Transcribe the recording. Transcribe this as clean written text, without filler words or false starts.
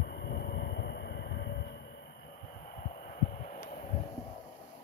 (no speech)